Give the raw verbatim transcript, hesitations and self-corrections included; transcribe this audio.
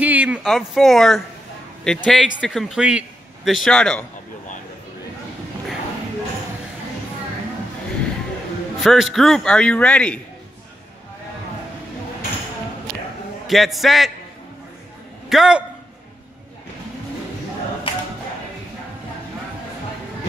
Team of four it takes to complete the shuttle. I'll be a line referee. First group, are you ready? Get set, go!